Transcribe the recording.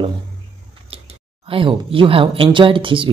I hope you have enjoyed this.